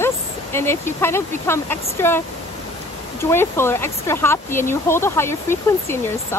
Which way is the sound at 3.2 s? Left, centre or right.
Centre.